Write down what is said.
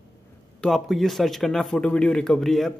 तो आपको ये सर्च करना है photo video recovery app.